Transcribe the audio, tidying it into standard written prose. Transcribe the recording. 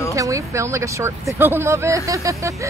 Can we film like a short film of it?